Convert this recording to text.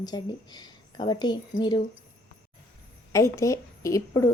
కాబట్టి మీరు అయితే ఇప్పుడు.